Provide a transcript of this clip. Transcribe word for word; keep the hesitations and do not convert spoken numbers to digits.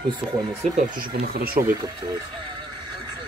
Сухой насыпал, я хочу, чтобы она хорошо выкоптилась.